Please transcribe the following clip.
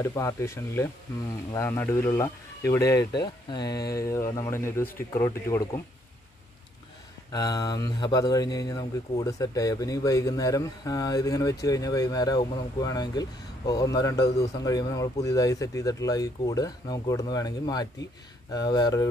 ഒരു പാർട്ടീഷനിൽ നടുവിലുള്ള ഇവിടെയായിട്ട് നമ്മളിനിയൊരു സ്റ്റിക്കർ ഒട്ടിച്ച് കൊടുക്കും. അപ്പോൾ അത് കഴിഞ്ഞ് കഴിഞ്ഞാൽ നമുക്ക് കൂട് സെറ്റായി. അപ്പോൾ ഇനി വൈകുന്നേരം ഇതിങ്ങനെ വെച്ച് കഴിഞ്ഞാൽ വൈകുന്നേരം ആകുമ്പോൾ നമുക്ക് വേണമെങ്കിൽ ഒന്നോ രണ്ടോ ദിവസം കഴിയുമ്പോൾ നമ്മൾ പുതിയതായി സെറ്റ് ചെയ്തിട്ടുള്ള ഈ കൂട് നമുക്ക് ഇവിടുന്ന് വേണമെങ്കിൽ മാറ്റി വേറൊരു.